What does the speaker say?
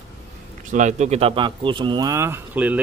Setelah itu kita paku semua keliling.